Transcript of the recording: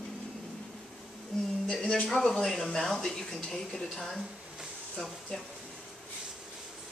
And there's probably an amount that you can take at a time. So, yeah.